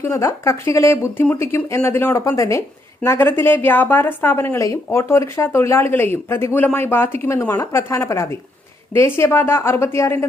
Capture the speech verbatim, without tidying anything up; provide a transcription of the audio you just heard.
കക്ഷികളെ ബുദ്ധിമുട്ടിക്കും എന്നതിനോടൊപ്പം തന്നെ നഗരത്തിലെ വ്യാപാര സ്ഥാപനങ്ങളെയും ഓട്ടോറിക്ഷ തൊഴിലാളികളെയും പ്രതികൂലമായി ബാധിക്കുമെന്നുമാണ് പ്രധാന പരാതി. ദേശീയപാത അറുപത്തിയാറിന്റെ.